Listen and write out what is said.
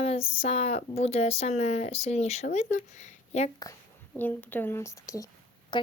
Буде саме сильніше видно, як він буде у нас такий.